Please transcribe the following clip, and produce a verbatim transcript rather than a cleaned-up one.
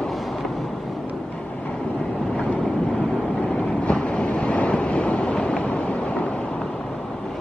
(no speech)